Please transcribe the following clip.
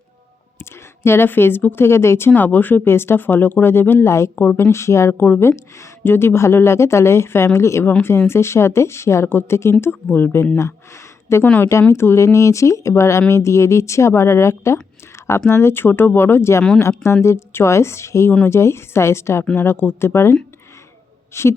যারা ফেসবুক থেকে দেখছেন অবশ্যই পেজটা ফলো করে দেবেন, লাইক করবেন, শেয়ার করবেন। যদি ভালো লাগে তাহলে ফ্যামিলি এবং ফ্রেন্ডসের সাথে শেয়ার করতে কিন্তু ভুলবেন না। দেখুন ওইটা আমি তুলে নিয়েছি, এবার আমি দিয়ে দিচ্ছি আবার আর একটা। আপনাদের ছোট বড় যেমন আপনাদের চয়েস সেই অনুযায়ী সাইজটা আপনারা করতে পারেন। শীত।